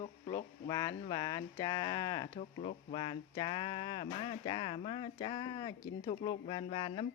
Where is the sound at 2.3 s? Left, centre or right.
Left.